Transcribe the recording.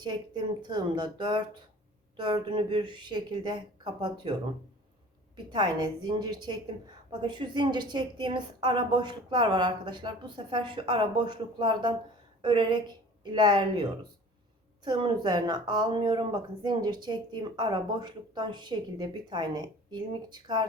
Çektim. Tığımda 4, dördünü bir şekilde kapatıyorum. Bir tane zincir çektim. Bakın şu zincir çektiğimiz ara boşluklar var arkadaşlar. Bu sefer şu ara boşluklardan örerek ilerliyoruz. Tığımın üzerine almıyorum. Bakın zincir çektiğim ara boşluktan şu şekilde bir tane ilmek çıkarttım.